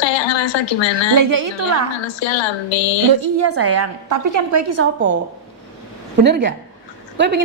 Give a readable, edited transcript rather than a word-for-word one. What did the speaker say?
Kayak ngerasa gimana? Lah, ya gitu. Itulah. Manusia lah, Miss. Loh iya sayang, tapi kan kowe iki sopo? Bener gak? Kowe pengen